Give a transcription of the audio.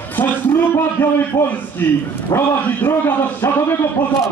Przez trupa Białej Polski prowadzi droga do światowego pożaru.